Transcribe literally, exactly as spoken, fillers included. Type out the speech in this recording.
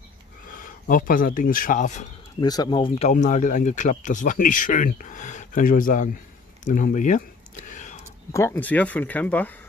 Aufpassen, das Ding ist scharf. Mir ist das mal auf dem Daumennagel eingeklappt. Das war nicht schön, kann ich euch sagen. Dann haben wir hier einen Korkenzieher für den Camper.